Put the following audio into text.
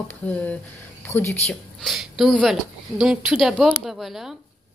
Production. Donc voilà. Donc tout d'abord, bah voilà.